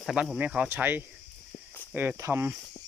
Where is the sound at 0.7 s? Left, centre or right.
Right.